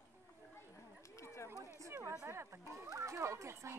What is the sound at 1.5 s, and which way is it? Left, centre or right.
Run, right.